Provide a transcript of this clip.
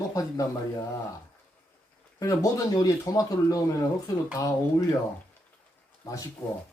높아진단 말이야. 그래서 모든 요리에 토마토를 넣으면 억수로 다 어울려. 맛있고.